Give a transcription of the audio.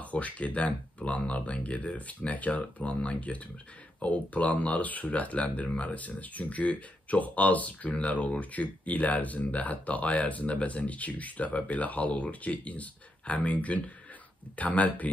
Xoş gedən planlardan gedir, fitnəkar plandan getmir. Və o planları sürətləndirməlisiniz. Çünki çox az günlər olur ki, il ərzində, hətta ay ərzində bəzən 2-3 dəfə belə hal olur ki, həmin gün təməl.